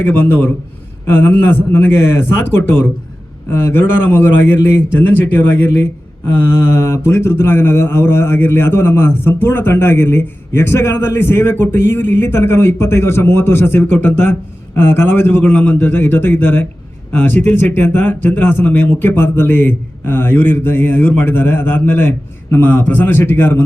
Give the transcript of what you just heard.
ಬಂದವರು, ನನಗೆ ಸಾಥ್ ಕೊಟ್ಟವರು, ಗರುಡಾರಾಮ್ ಅವರಾಗಿರಲಿ, ಚಂದನ್ ಶೆಟ್ಟಿ ಅವರಾಗಿರಲಿ, ಪುನೀತ್ ರುದ್ರನಾಗನ ಅವರ ಆಗಿರಲಿ, ಅಥವಾ ನಮ್ಮ ಸಂಪೂರ್ಣ ತಂಡ ಆಗಿರಲಿ, ಯಕ್ಷಗಾನದಲ್ಲಿ ಸೇವೆ ಕೊಟ್ಟು ಇಲ್ಲಿ ತನಕ 25 ವರ್ಷ, 30 ವರ್ಷ ಸೇವೆ ಕೊಟ್ಟಂಥ ಕಲಾವಿದರುಗಳು ನಮ್ಮ ಜೊತೆಗಿದ್ದಾರೆ. ಶಿಥಿಲ್ ಶೆಟ್ಟಿ ಅಂತ ಚಂದ್ರಹಾಸನ ಮುಖ್ಯ ಪಾತ್ರದಲ್ಲಿ ಇವರು ಮಾಡಿದ್ದಾರೆ. ಅದಾದಮೇಲೆ ನಮ್ಮ ಪ್ರಸನ್ನ ಶೆಟ್ಟಿಗಾರ್.